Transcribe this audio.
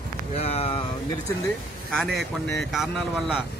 నిలిచింది. కానీ కొన్ని కారణాల వల్ల